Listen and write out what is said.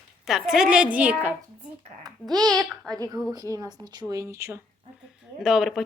Так, це для Діка. Діка. Дік! А Дік глухий, нас не чує нічого. Отакі. Добре.